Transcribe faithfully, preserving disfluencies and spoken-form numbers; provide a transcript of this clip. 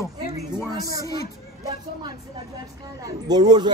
You want to see it. But Rose.